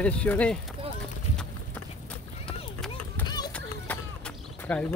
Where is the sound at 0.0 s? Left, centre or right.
Centre.